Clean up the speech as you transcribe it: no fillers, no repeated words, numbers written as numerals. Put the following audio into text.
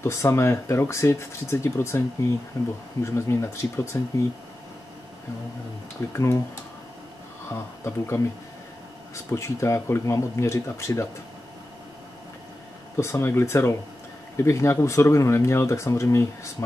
To samé peroxid 30%, nebo můžeme změnit na 3%. Jo, kliknu a tabulka mi spočítá, kolik mám odměřit a přidat. To samé glycerol. Kdybych nějakou surovinu neměl, tak samozřejmě.